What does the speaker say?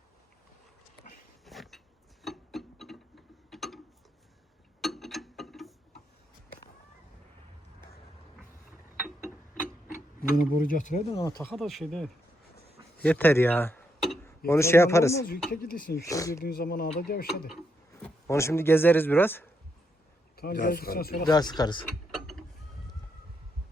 Yeni boru getireydin ama taka da şey değil. Yeter ya. Onu şey yaparız. Olmaz, yüke gidiyorsun. Yüke girdiğin zaman ağda gevşedi. Onu şimdi gezeriz biraz. Tamam geldikten sonra Bir daha sıkarız.